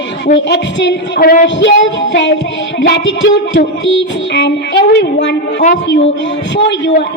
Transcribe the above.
We extend our heartfelt gratitude to each and every one of you for your